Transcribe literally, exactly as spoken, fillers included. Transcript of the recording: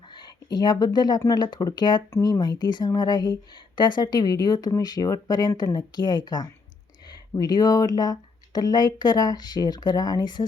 याबद्दल आपणाला थोडक्यात मी माहिती सांगणार आहे. त्यासाठी व्हिडिओ तुम्ही शेवटपर्यंत नक्की ऐका. व्हिडिओ आवडला तर लाईक करा, शेअर करा आणि.